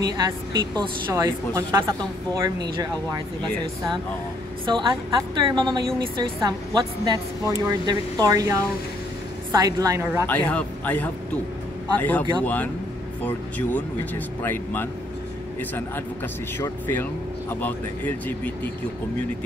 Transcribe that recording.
As People's Choice on top sa atong four major awards, di ba, Sir Sam? Oo. So after Mama Mayumi, Sir Sam, what's next for your directorial sideline or racket? I have two. I Ah, two have gyapon. One for June, which is Pride Month. It's an advocacy short film about the LGBTQ community.